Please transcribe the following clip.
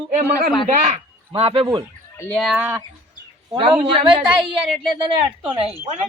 એ મગર મુઢા માપે બોલ. અલ્યા, ઓનો મોરવાઈ થાય યાર, એટલે તને અટતો નહીં.